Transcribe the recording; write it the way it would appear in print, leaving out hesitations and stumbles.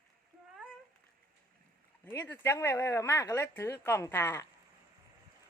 นี่แต่เสียงแว่วๆมากก็เลยถือกล้องถ่า